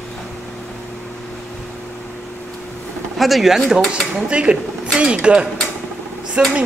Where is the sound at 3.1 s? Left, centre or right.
Centre.